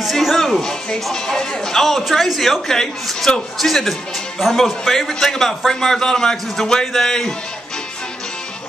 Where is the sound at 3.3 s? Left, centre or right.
Centre.